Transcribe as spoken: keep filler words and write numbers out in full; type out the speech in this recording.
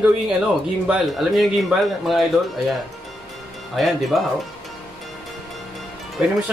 Gawing ano, gimbal. Alam niyo yung gimbal, mga idol? Ayan. Ayan, di ba? Oh. Pwede mo siya